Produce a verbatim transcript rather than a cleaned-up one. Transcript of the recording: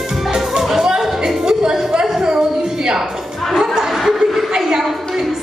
Ось і пусть вас перша Одіссея. А я.